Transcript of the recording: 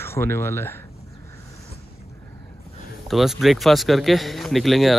होने वाला है। तो बस ब्रेकफास्ट करके निकलेंगे।